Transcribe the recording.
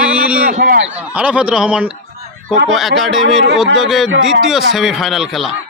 Arafat Rahman cocoa একাডেমির উদ্যোগে দ্বিতীয় সেমিফাইনাল খেলা।